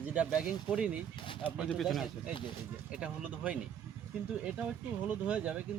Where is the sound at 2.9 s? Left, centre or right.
Centre.